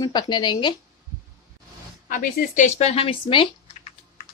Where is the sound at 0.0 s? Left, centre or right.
Centre.